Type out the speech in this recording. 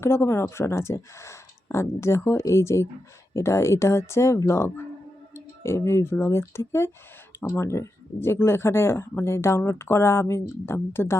রকমের অপশান আছে। আর দেখো এই যে এটা এটা হচ্ছে ভ্লগ। এই ভ্লগের থেকে আমার যেগুলো এখানে মানে ডাউনলোড করা, আমি তো।